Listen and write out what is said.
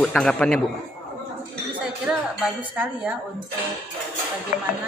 Tanggapannya, Bu? Jadi saya kira bagus sekali ya untuk bagaimana.